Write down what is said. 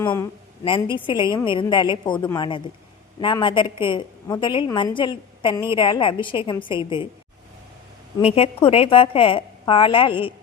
நந்தி சிலையும் இருந்தாலே போதுமானது. நாம் அதற்கு முதலில் மஞ்சள் தண்ணீரால் அபிஷேகம் செய்து மிக குறைவாக பாலால்.